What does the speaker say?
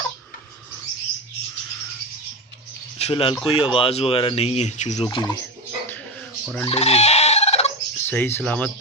फ़िलहाल कोई आवाज़ वगैरह नहीं है चूज़ों की भी, और अंडे भी सही सलामत।